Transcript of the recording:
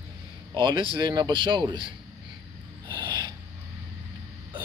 All this is ain't nothing but shoulders.